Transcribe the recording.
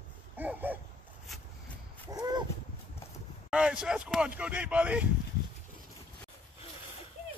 All right, Sasquatch, go deep, buddy.